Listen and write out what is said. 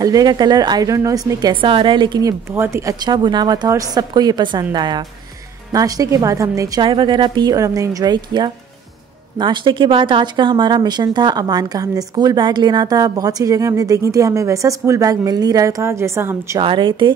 हलवे का colour I don't know इसमें कैसा आ रहा है, लेकिन ये बहुत ही अच्छा भुना हुआ था और सबको ये पसंद आया। नाश्ते के बाद हमने चाय वगैरह पी और हमने एंजॉय किया। नाश्ते के बाद आज का हमारा मिशन था अमान का हमने स्कूल बैग लेना था। बहुत सी जगह हमने देखी थी, हमें वैसा स्कूल बैग मिल नहीं रहा था जैसा हम चाह रहे थे।